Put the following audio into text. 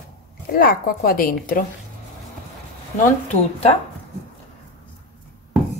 L'acqua qua dentro, non tutta.